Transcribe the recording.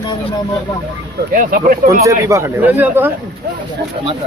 కొంతసేపు ఇవ్వకండి.